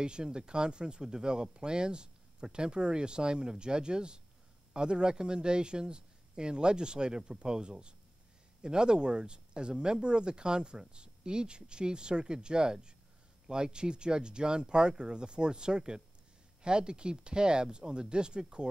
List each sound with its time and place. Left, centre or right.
0.0 s speech: right